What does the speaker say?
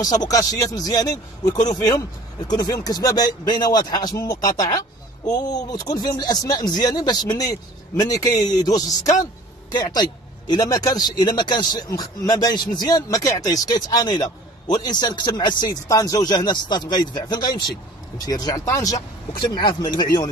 يصابوا كاشيات مزيانين ويكونوا فيهم كتبه باينة واضحة اش من مقاطعه، وتكون فيهم الأسماء مزيانين باش مني كيدوز في ال scan كيعطي. الا ما كانش ما باينش مزيان ما كيعطيش، كيتانيلا. والإنسان كتب مع السيد في طنجه وجا هنا سطات بغى يدفع، فين غيمشي؟ يمشي يرجع لطنجه وكتب معاه في العيون.